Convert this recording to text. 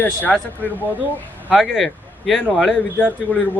ಶಾಸಕರಿರ್ಬೋದು, ಹಾಗೆ ಏನು ಹಳೆ ವಿದ್ಯಾರ್ಥಿಗಳು ಇರ್ಬೋದು.